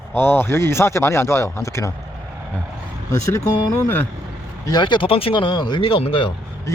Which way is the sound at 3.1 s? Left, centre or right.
Left.